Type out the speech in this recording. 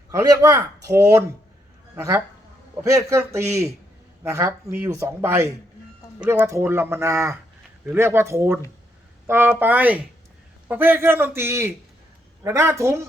เขาเรียกว่าโทน นะครับ ประเภทเครื่องตีนะครับ มีอยู่2ใบ เรียกว่าโทนลำมนา หรือเรียกว่าโทน ต่อไป ประเภทเครื่องดนตรี ระนาดทุ้ม